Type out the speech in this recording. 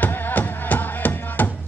(no speech)